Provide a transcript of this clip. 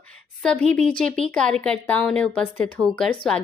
सभी बीजेपी कार्यकर्ताओं ने उपस्थित होकर स्वागत।